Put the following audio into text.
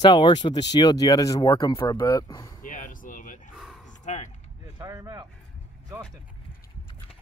That's how it works with the shield. You gotta just work them for a bit. Yeah, just a little bit. It's tiring. Yeah, tire him out. Exhaust him.